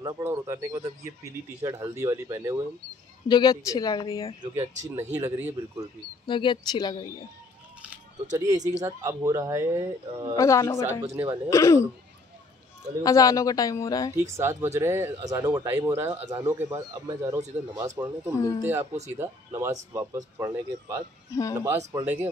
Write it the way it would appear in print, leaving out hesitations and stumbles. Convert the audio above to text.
पड़ा और उतारने के बाद अब ये पीली टी शर्ट हल्दी वाली पहने हुए हैं, जो कि अच्छी लग रही है, जो कि अच्छी नहीं लग रही है बिल्कुल भी, जो कि अच्छी लग रही है। तो चलिए इसी के साथ अब हो रहा है 7 बजने वाले हैं, अजानों का टाइम हो रहा है, ठीक 7 बज रहे हैं, अजानों का टाइम हो रहा है। अजानों के बाद अब मैं जा रहा हूँ सीधा नमाज़ पढ़ने, तो मिलते हैं आपको सीधा नमाज़ वापस पढ़ने के बाद, नमाज़ पढ़ने के।